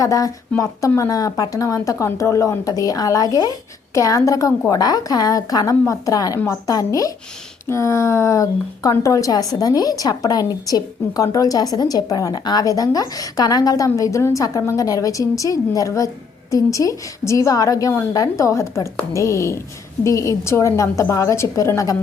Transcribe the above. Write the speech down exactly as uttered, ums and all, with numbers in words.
కదా మొత్తం మన పట్టణం అంతా కంట్రోల్లో ఉంటుంది. అలాగే కేంద్రకం కూడా కణం మొత్తా మొత్తాన్ని కంట్రోల్ చేస్తుందని చెప్పడానికి చెప్ కంట్రోల్ చేస్తుందని చెప్పాడు. ఆ విధంగా కణాంగాలు తమ విధులను సక్రమంగా నిర్వచించి నిర్వర్తించి జీవ ఆరోగ్యం ఉండడానికి దోహదపడుతుంది. ది ఇది చూడండి, అంత బాగా చెప్పారు నాకు.